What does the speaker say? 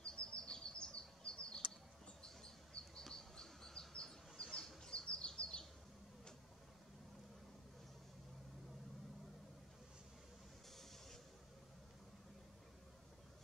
(no speech)